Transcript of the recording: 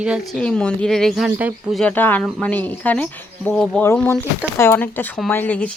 আছে এই মন্দিরের এখানটায় পূজাটা মানে এখানে বড় মন্দির তো, তাই অনেকটা সময় লেগেছে।